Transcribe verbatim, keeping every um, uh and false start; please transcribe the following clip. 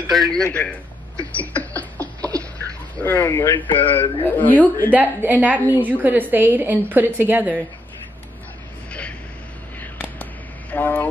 thirty minutes. Oh my God. You, you that and that means you could have stayed and put it together. Um,